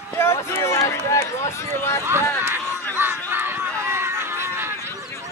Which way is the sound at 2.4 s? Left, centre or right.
Right.